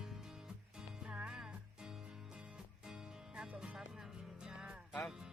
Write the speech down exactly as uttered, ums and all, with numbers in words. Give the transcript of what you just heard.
นะ นาสมทรัพย์งามดีจ้า ครับ